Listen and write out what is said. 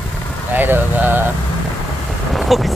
Đây đường.